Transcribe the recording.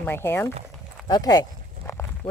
My hand. Okay.